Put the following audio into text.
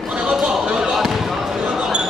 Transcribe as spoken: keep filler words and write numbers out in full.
我哋開波，我哋開波。